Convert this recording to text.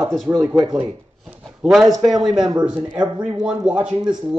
This really quickly. Blez family members and everyone watching this